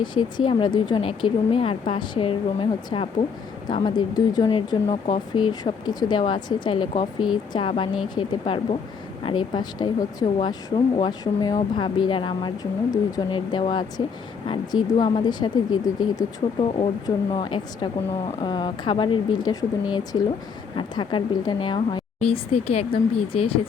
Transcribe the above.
এসেছি আমরা দুইজন একই রুমে, আর পাশের রুমে হচ্ছে আপু। তো আমাদের দুইজনের জন্য কফির সব কিছু দেওয়া আছে, চাইলে কফি চা বানিয়ে খেতে পারবো। আর এই পাশটাই হচ্ছে ওয়াশরুম, ওয়াশরুমেও ভাবির আর আমার জন্য দুইজনের দেওয়া আছে। আর জিদু আমাদের সাথে, জিদু যেহেতু ছোট ওর জন্য এক্সট্রা কোনো খাবারের বিলটা শুধু নিয়েছিল, আর থাকার বিলটা নেওয়া হয়। বিচ থেকে একদম ভিজে এসেছি।